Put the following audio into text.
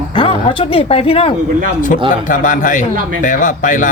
เอาชุดนี้ไปพี่น้อง ชุดรัฐบาลไทย แต่ว่าไปล